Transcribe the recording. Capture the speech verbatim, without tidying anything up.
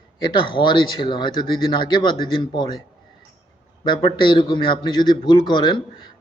এটা হওয়ারই ছিল, হয়তো দুই দিন আগে বা দুই দিন পরে। ব্যাপারটা এরকমই, আপনি যদি ভুল করেন।